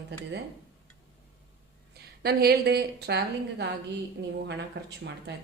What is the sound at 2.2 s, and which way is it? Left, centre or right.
A woman's voice, right.